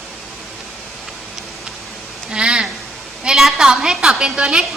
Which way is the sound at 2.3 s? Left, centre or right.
Centre.